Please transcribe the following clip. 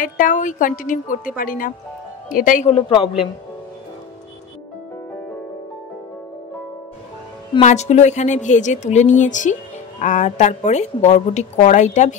এটা ওই কন্টিনিউ করতে পারি না, এটাই হলো প্রবলেম। মাছগুলো এখানে ভেজে তুলে নিয়েছি, আর তারপরে বরবটি কড়াইটা।